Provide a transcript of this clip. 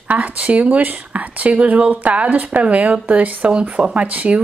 Artigos voltados para vendas, são informativos.